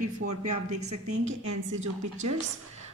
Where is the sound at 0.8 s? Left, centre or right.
Right.